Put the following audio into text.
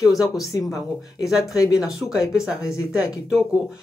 Ke oza kosimba yango, eza très bien. Na suka epesa résultat ya kitoko.